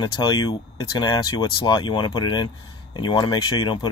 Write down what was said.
To tell you, it's going to ask you what slot you want to put it in, and you want to make sure you don't put